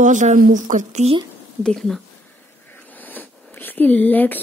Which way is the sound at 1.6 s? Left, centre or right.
Centre.